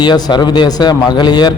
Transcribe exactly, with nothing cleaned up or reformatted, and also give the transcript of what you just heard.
சர்வதேச மகளிர்.